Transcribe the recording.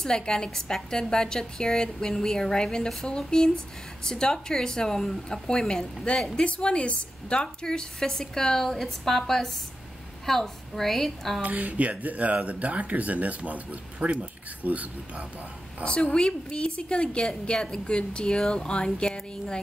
Like unexpected budget here when we arrive in the Philippines. So doctor's appointment. This one is doctor's physical. It's Papa's health, right? Yeah, the doctors in this month was pretty much exclusively Papa. So we basically get a good deal on getting like